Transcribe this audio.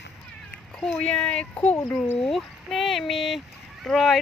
คู่ใหญ่คู่หรูนี่มีรอย